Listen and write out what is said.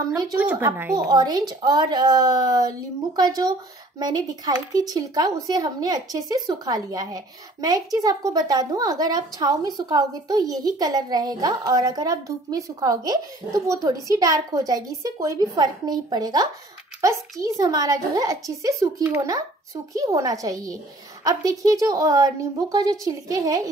हमने जो आपको ऑरेंज और नींबू का जो मैंने दिखाई थी छिलका, उसे हमने अच्छे से सुखा लिया है। मैं एक चीज़ आपको बता दूं, अगर आप छांव में सुखाओगे तो यही कलर रहेगा और अगर आप धूप में सुखाओगे तो वो थोड़ी सी डार्क हो जाएगी। इससे कोई भी फर्क नहीं पड़ेगा, बस चीज़ हमारा जो है अच्छे से सूखी होना चाहिए। अब देखिए जो नींबू का जो छिलके है।